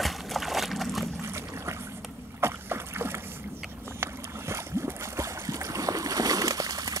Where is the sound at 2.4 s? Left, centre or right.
Right.